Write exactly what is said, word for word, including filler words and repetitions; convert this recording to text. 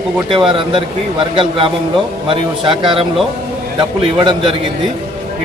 కొట్టేవారందరికీ వర్గల్ గ్రామంలో మరియు శాకారంలో డప్పులు ఇవ్వడం జరిగింది.